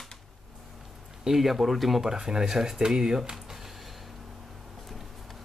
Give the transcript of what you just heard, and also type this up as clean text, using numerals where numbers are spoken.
Y ya por último, para finalizar este vídeo,